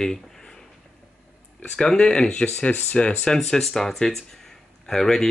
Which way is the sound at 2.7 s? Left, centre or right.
Left.